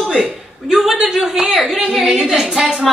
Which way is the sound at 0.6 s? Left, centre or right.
Centre.